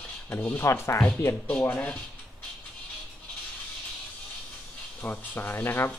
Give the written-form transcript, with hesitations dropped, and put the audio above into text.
อันนี้ผมถอดสายเปลี่ยนตัวนะ ถอดสายนะครับ